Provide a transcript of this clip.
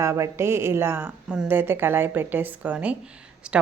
కాబట్టి ఇలా ముందైతే కళాయి పెట్టేసుకొని స్టవ్.